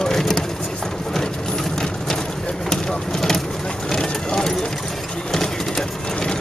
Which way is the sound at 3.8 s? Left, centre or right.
Centre.